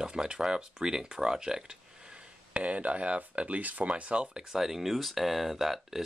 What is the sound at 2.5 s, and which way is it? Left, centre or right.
Speech, right.